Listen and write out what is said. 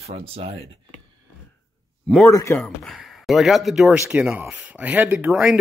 Front side. More to come. So I got the door skin off. I had to grind